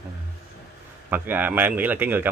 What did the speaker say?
Mà em nghĩ là cái người cảm.